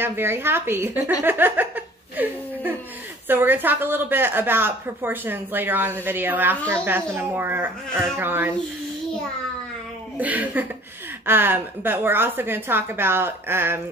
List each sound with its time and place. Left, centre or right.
0.0 s speech: centre
1.2 s a sound: centre
3.3 s speech: centre
10.1 s speech: centre